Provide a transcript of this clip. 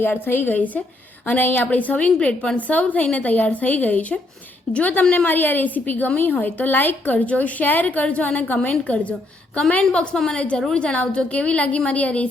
તૈયાર થઈ ગઈ છે અને અહીં આપણી સર્વિંગ પ્લેટ પણ સર્વ થઈને તૈયાર થઈ ગઈ છે. જો તમને મારી આ રેસીપી ગમી હોય તો લાઇક કરજો, શેર કરજો અને કમેન્ટ કરજો. કમેન્ટ બોક્સમાં મને જરૂર જણાવજો કેવી લાગી મારી આ રેસીપી.